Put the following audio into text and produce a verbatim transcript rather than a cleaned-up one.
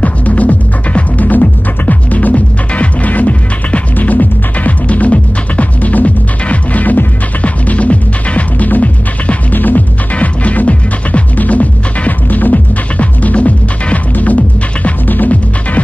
(no speech)